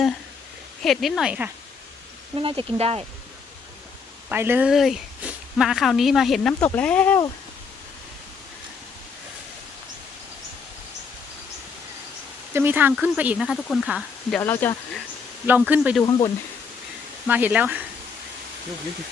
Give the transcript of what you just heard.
เห็ดนิดหน่อยค่ะ ไม่น่าจะกินได้ ไปเลย มาคราวนี้มาเห็นน้ำตกแล้ว จะมีทางขึ้นไปอีกนะคะทุกคนค่ะ เดี๋ยวเราจะลองขึ้นไปดูข้างบน มาเห็นแล้ว